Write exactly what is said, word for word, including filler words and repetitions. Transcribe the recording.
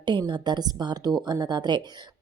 ಬಟ್ಟೆಯನ್ನು ಧರಿಸಬಾರ್ದು ಅನ್ನೋದಾದರೆ.